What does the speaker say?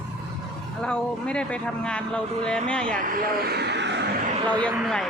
เราไม่ได้ไปทำงานเราดูแลแม่อย่างเดียว เรายังเหนื่อย